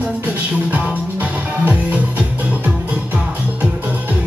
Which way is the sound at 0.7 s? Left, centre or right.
Right.